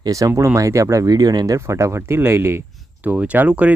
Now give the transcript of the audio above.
એ સંપૂર્ણ માહિતી આપણા વિડીયોની અંદર ફટાફટથી લઈ લઈએ. તો ચાલુ કરી.